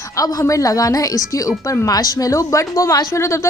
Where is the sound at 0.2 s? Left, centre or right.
Left.